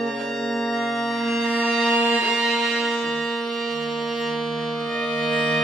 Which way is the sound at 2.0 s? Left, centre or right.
Right.